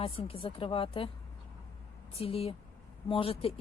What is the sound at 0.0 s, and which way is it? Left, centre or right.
Speech, left.